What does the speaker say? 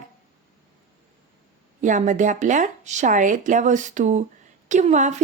यामध्ये आपल्या शाळेतल्या वस्तू किंवा.